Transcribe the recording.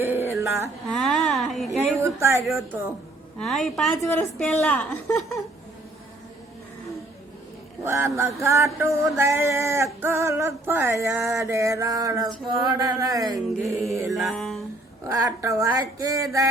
હા, એ ગઈ. ઉતાર્યો તો. હા, એ 5 વર્ષ પહેલા. વન ઘાટું દયે કલ ફયરે રણ છોડ રંગીલા, વાટ વાકી.